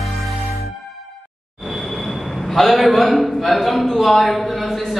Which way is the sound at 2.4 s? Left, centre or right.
Centre.